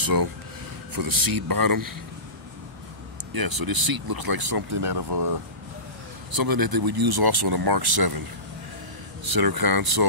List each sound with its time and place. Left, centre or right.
0.0 s speech: right
3.3 s speech: right
6.3 s speech: right
9.2 s speech: right